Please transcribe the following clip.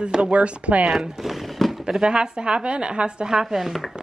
This is the worst plan. But if it has to happen, it has to happen.